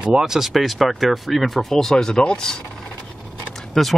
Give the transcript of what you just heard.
Lots of space back there, even for full-size adults. This